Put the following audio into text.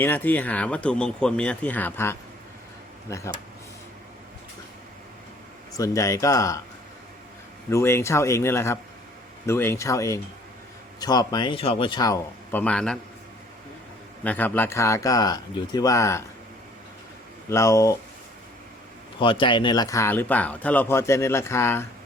มีหน้าที่หาวัตถุมงคลมีหน้าที่หาพระ นะครับ ส่วนใหญ่ก็ ดูเองเช่าเองนี่แหละครับ ดูเองเช่าเอง ชอบไหมชอบก็เช่าประมาณนั้น นะครับ ราคาก็อยู่ที่ว่า เรา พอใจในราคาหรือเปล่า ถ้าเราพอใจในราคา